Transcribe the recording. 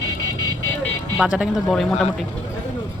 বাজারটা কিন্তু বড়ই মোটামুটি।